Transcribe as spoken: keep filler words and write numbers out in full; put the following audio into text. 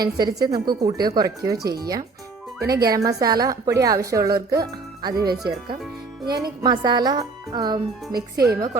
അനുസരിച്ച് നമുക്ക് കൂട്ടുകയോ കുറയ്ക്കുകയോ ചെയ്യാം. പിന്നെ ഗരം മസാല പൊടി ആവശ്യമുള്ളവർക്ക് അത് വെച്ച് ചേർക്കാം. ഞാൻ ഈ മസാല മിക്സ് ചെയ്യുമ്പോൾ.